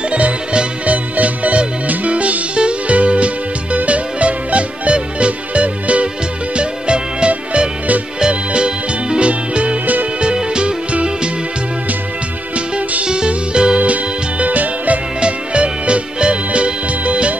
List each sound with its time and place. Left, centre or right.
0.1 s music: right
0.8 s music: right
6.5 s music: right
13.0 s music: right
13.7 s music: right
15.1 s music: right